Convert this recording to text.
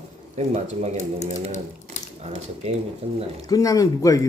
맨 마지막에 놓으면은 알아서 게임이 끝나요. 끝나면 누가 이기?